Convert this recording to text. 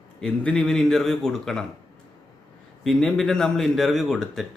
എന്തിന് ഇവന് ഇന്റർവ്യൂ കൊടുക്കണം? പിന്നെയും പിന്നെ നമ്മൾ ഇന്റർവ്യൂ കൊടുത്തിട്ട്.